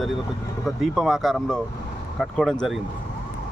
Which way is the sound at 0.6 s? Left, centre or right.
Centre.